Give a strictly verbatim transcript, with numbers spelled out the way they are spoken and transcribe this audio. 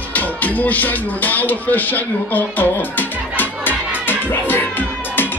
Emotion you now, fashion you, oh oh.